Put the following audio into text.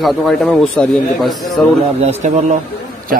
दिखाता हूँ, आइटम है बहुत सारी है इनके पास सर। और एडजस्टेबल लो।